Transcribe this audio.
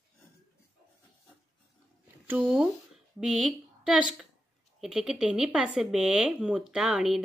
Two big tusk એટલે કે તેની પાસે બે મોટા અણી.